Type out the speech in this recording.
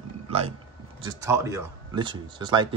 Like, just talk to y'all, literally, just like this.